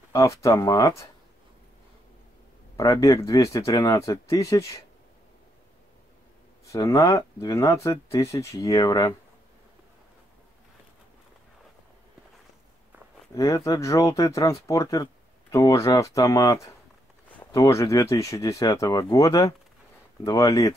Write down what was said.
Автомат. Пробег 213 тысяч. Цена 12 тысяч евро. Этот желтый транспортер тоже автомат. Тоже 2010 года. 2 литра.